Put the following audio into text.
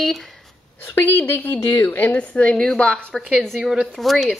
Swiggy Diggy Doo, and this is a new box for kids 0 to 3. It's